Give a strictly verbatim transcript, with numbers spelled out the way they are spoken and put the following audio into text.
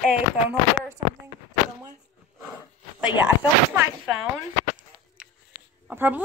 a phone holder or something to film with. But yeah, I filmed with my phone. I'll probably